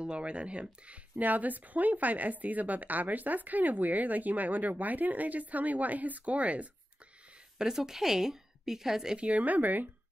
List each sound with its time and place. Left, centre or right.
0.0 s speech: right
7.5 s a woman's voice: centre
9.2 s speech: right